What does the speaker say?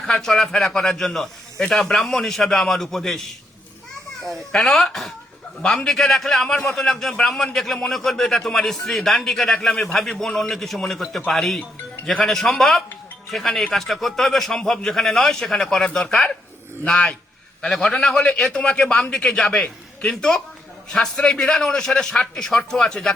চলাফেরা করার জন্য। এটা ব্রাহ্মণ হিসাবে আমার উপদেশ। কেন বাম দিকে রাখলে আমার মতন একজন ব্রাহ্মণ দেখলে মনে করবে এটা তোমার স্ত্রী, ডান দিকে রাখলে আমি ভাবি বোন অন্য কিছু মনে করতে পারি। যেখানে সম্ভব সেখানে এই কাজটা করতে হবে, সম্ভব যেখানে নয় সেখানে করার দরকার নাই। তাহলে ঘটনা হলে এ তোমাকে বাম দিকে যাবে, কিন্তু শাস্ত্রের বিধান অনুসারে 7টি শর্ত আছে।